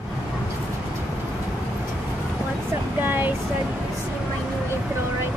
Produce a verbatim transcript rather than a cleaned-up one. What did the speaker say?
What's up, guys? So you see my new intro right